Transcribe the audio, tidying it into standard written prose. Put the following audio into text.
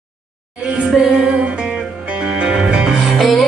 Bill.